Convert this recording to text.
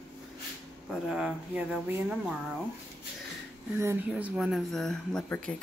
But yeah, they'll be in tomorrow. And then here's one of the leopard gecko.